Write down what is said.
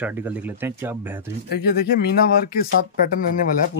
Article देख लेते हैं, क्या बेहतरीन। एक ये देखिए मीना वर्क के साथ पैटर्न रहने वाला है।